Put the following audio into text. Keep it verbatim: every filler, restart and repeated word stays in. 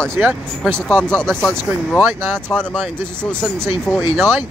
Yeah, press the thumbs up left side of the screen right now. Time at the moment digital seventeen forty-nine.